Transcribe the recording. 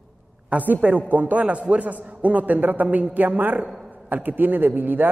Así, pero con todas las fuerzas, uno tendrá también que amar al que tiene debilidad.